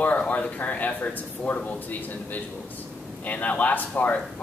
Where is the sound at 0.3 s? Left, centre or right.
Left.